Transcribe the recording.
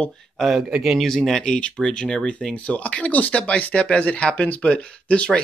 Again, using that H bridge and everything. So I'll kind of go step by step as it happens, but this right